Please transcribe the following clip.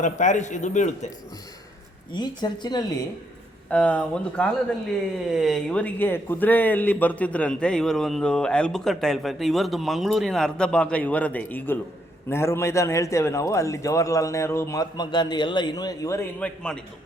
Parish ಇದು ಬೀಳುತ್ತೆ. ಈ ಚರ್ಚಿನಲ್ಲಿ ಒಂದು ಕಾಲದಲ್ಲಿ ಇವರಿಗೆ ಕುದುರೆಯಲ್ಲಿ ಬರ್ತಿದ್ರಂತೆ. ಇವರು ಒಂದು ಆಲ್ಬುಕರ್ ಟೈಲ್ ಫ್ಯಾಕ್ಟ್ರಿ, ಇವರದ್ದು ಮಂಗಳೂರಿನ ಅರ್ಧ ಭಾಗ ಇವರದೇ. ಈಗಲೂ ನೆಹರು ಮೈದಾನ ಹೇಳ್ತೇವೆ ನಾವು, ಅಲ್ಲಿ ಜವಾಹರ್ಲಾಲ್ ನೆಹರು, ಮಹಾತ್ಮ ಗಾಂಧಿ ಎಲ್ಲ ಇವರೇ ಇನ್ವೈಟ್ ಮಾಡಿದ್ದು.